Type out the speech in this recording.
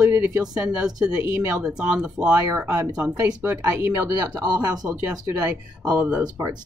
If you'll send those to the email that's on the flyer, it's on Facebook. I emailed it out to all households yesterday, all of those parts.